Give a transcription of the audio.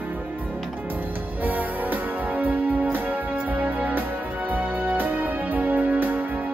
(no speech)